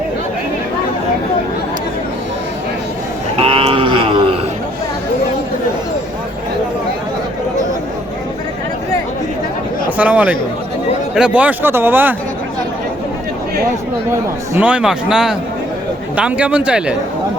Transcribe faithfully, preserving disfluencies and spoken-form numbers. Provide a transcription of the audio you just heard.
আসসালামু আলাইকুম। এটা বয়স কত বাবা? নয় মাস। নয় মাস না? দাম কেমন চাইলে?